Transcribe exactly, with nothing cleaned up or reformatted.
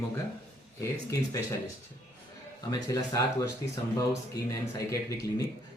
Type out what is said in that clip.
Moga A skin specialist છે. અમે છેલ્લા સાત વર્ષથી સંભવ skin and psychiatry clinic.